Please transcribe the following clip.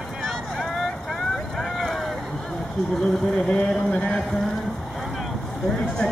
Looks like she's a little bit ahead on the half turn. 30 seconds.